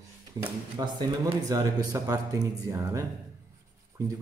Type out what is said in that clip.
Quindi basta memorizzare questa parte iniziale. Quindi.